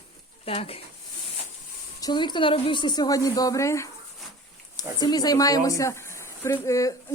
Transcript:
Так. Чоловік то наробився сьогодні добре. Це ми займаємося.